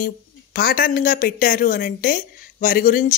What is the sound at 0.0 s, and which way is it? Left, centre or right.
Speech, left.